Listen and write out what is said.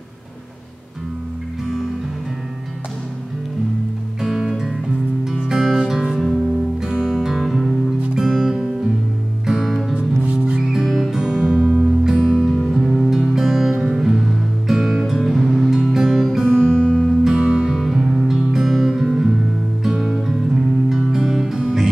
(no speech)